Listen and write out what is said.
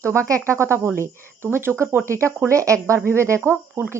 তোমাকে একটা কথা বলি, তুমি চোখের পট্টিটা খুলে একবার ভেবে দেখো ফুলকি।